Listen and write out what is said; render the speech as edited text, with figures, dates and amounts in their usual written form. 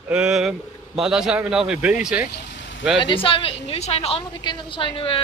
Maar daar zijn we nou mee bezig. En nu zijn de andere kinderen zijn nu.